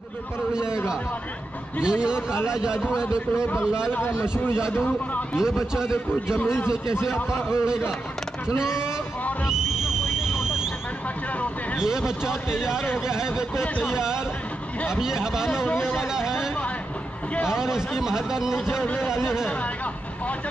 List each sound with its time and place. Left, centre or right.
0.5 s a man's voice: centre
1.8 s a man's voice: centre
5.4 s a man's voice: centre
7.4 s a man's voice: centre
9.5 s a sound: centre
13.0 s a man's voice: centre
15.0 s a man's voice: centre
15.6 s speech: left
16.0 s a man's voice: centre
17.6 s a man's voice: centre